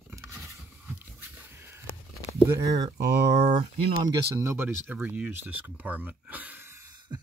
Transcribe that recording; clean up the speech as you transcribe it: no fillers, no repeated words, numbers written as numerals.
There are, you know, I'm guessing nobody's ever used this compartment.